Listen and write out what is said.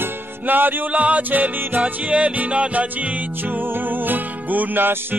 Nariula chelina chelina na chichu gunasi.